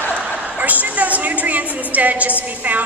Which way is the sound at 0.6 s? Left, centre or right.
Right.